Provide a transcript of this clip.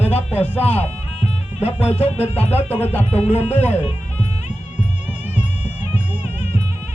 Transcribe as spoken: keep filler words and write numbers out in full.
นะครับโปรดทราบ นักมวยชกเด็ดดับแล้วตกกระจับตรงรวมด้วย